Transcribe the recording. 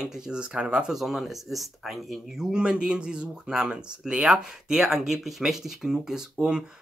Eigentlich ist es keine Waffe, sondern es ist ein Inhuman, den sie sucht, namens Lair, der angeblich mächtig genug ist, um